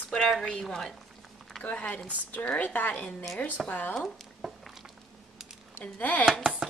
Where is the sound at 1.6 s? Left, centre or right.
Left.